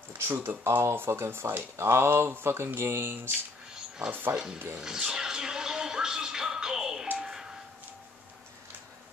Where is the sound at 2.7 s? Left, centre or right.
Right.